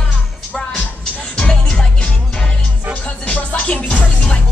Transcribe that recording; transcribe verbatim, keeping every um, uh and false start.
Rise. Lady like it in ways because at first I can be crazy like.